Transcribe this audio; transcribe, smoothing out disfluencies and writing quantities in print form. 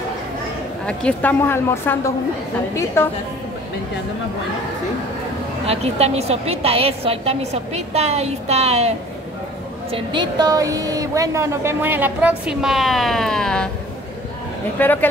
Aquí estamos almorzando juntitos. Venteando más bueno, sí. Aquí está mi sopita, eso, ahí está mi sopita, ahí está Chendito y bueno, nos vemos en la próxima. Espero que